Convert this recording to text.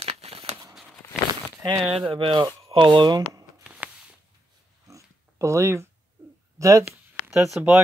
ad about all of them. I believe that's the black.